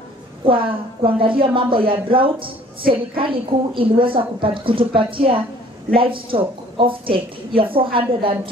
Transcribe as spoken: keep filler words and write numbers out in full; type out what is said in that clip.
Kwa kuangalia mambo ya drought, serikali kuu iliweza kutupatia livestock offtake ya four hundred.